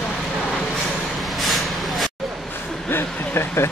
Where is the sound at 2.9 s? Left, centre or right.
Left.